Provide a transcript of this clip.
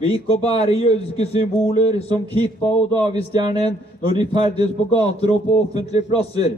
Ved ikke å bære jødiske symboler som kippa og davidsstjernen når de ferdes på gater og på offentlige plasser.